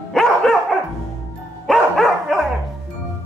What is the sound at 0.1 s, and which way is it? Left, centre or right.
Dog, centre.